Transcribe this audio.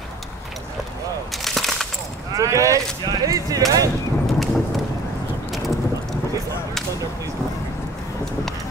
It's okay. Easy, man. Please, thunder, please.